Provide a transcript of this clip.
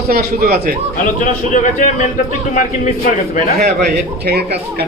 আলোচনার সুযোগ আছে। আলোচনার সুযোগ আছে। মেলটা তো একটু মার্কিন মিসমার্ক আছে ভাই না? হ্যাঁ ভাই, এর ঠ্যাঙের কাজ।